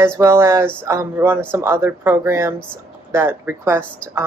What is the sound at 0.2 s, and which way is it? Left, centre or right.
A woman's voice, centre.